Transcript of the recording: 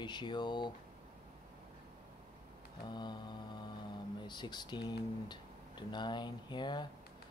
Ratio is 16:9 here.